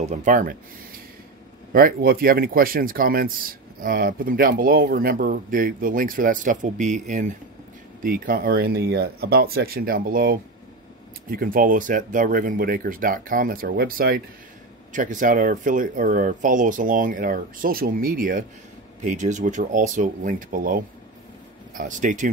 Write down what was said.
Environment. All right, well, if you have any questions, comments, put them down below. Remember, the links for that stuff will be in the about section down below. You can follow us at theravenwoodacres.com. That's our website. Check us out at our affiliate, or follow us along at our social media pages, which are also linked below. Stay tuned.